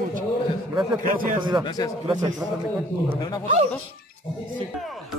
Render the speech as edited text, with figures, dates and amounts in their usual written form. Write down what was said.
Gracias por la oportunidad. Gracias. Gracias, gracias, Nico. ¿Una foto juntos? Sí.